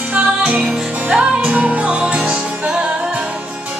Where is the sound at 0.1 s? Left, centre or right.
Right.